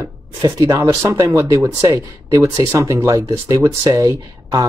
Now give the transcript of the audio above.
$50. Sometimes what they would say something like this. They would say,